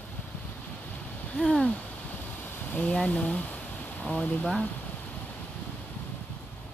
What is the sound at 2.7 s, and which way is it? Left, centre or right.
Speech, centre.